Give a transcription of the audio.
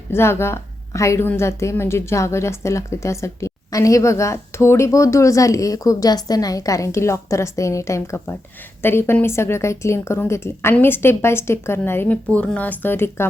जागा हाईड होऊन जाते, म्हणजे जागा जास्त लागते त्यासाठी. आणि हे बघा, थोडी बहुत धूळ झाली आहे, खूप जास्त नाही, कारण की लॉक तर असतं एनी टाईम कपाट. तरी पण मी सगळं काही क्लीन करून घेतले आणि मी step by step करणार आहे. मी पूर्ण असं रिकामं.